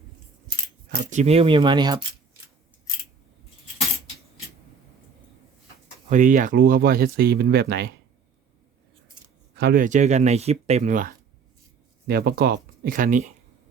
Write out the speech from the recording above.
ครับคลิปนี้ก็มีประมาณนี้ครับ พอดีอยากรู้ครับว่าแชสซีเป็นแบบไหน ครับเดี๋ยวเจอกันในคลิปเต็มดีกว่า เดี๋ยวประกอบไอ้คันนี้